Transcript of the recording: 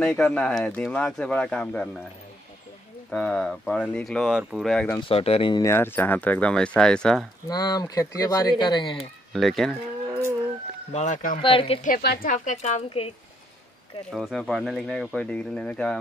नहीं करना है, दिमाग से बड़ा काम करना है। तो पढ़ लिख लो और पूरा एकदम सॉफ्टवेयर इंजीनियर चाहे तो एकदम ऐसा ऐसा। ना हम खेती बाड़ी करेंगे, लेकिन बड़ा काम पढ़ के ठेपा छाप का काम के करें। तो उसमें पढ़ने लिखने का कोई डिग्री लेने का।